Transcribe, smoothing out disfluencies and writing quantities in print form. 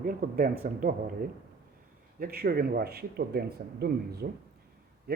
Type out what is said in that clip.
Пробірку денцем догори. Якщо він важчий, то денцем донизу.